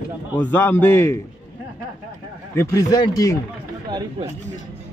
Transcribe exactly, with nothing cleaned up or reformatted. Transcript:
Ozambe representing.